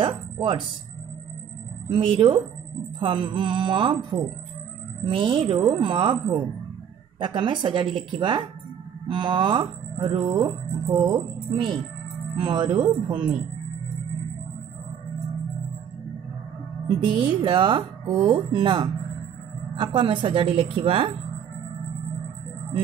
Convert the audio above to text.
Words. ମିରୁ ମ ଭୂ, ମି ରୁ ମ ଭୂ, ତାକୁ ଆମେ ସଜାଡ଼ି ଲେଖିବା। ମ ରୁ ଭୂ ମି, ମରୁଭୂମି। ଦି ଳ କୁ ନ, ଆକୁ ଆମେ ସଜାଡ଼ି ଲେଖିବା।